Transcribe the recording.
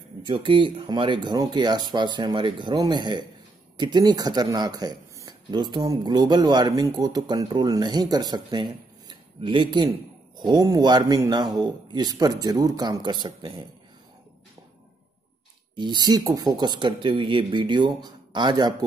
जो कि हमारे घरों के आसपास है, हमारे घरों में है, कितनी खतरनाक है। दोस्तों, हम ग्लोबल वार्मिंग को तो कंट्रोल नहीं कर सकते हैं, लेकिन होम वार्मिंग ना हो इस पर जरूर काम कर सकते हैं। इसी को फोकस करते हुए ये वीडियो आज आपको।